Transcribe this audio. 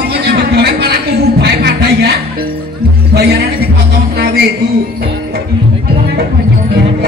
Pokoknya begawe malah tunggu bae pada ya. Bayarannya dipotong 25.000.